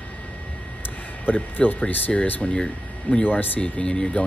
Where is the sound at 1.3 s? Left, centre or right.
Left.